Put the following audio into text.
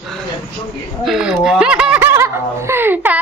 আরে ওয়াও।